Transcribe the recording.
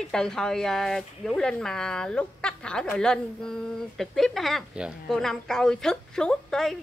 Từ hồi Vũ Linh mà lúc tắt thở rồi lên trực tiếp đó ha. Cô Năm coi thức suốt tới.